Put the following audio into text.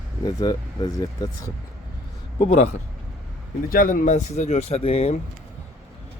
Necə vəziyyətdə çıxıb. Bu buraxır. İndi gəlin mən sizə göstərim.